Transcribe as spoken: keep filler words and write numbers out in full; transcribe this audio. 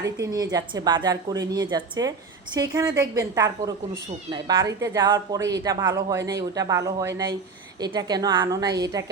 বাড়িতে নিয়ে যাচ্ছে, বাজার করে নিয়ে যাচ্ছে, সেইখানে দেখবেন তারপরে কোনো সুখ নাই। বাড়িতে যাওয়ার পরে এটা ভালো হয় নাই, ওটা ভালো হয় নাই, এটা কেন আনো নাই, এটা।